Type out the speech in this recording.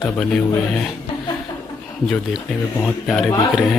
बने हुए हैं जो देखने में बहुत प्यारे दिख रहे हैं।